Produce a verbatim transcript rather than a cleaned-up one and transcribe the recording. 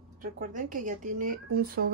Recuerden que ya tiene un sobre.